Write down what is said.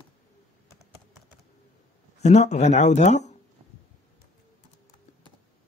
هنا غنعاودها.